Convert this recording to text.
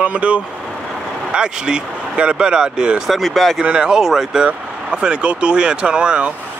What I'm gonna do? Actually, got a better idea. Instead of me backing in that hole right there, I'm finna go through here and turn around.